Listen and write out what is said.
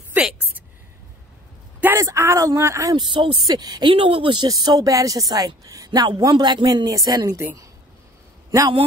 Fixed. That is out of line. I am so sick. And you know what was just so bad? It's just like, not one black man in there said anything. Not one.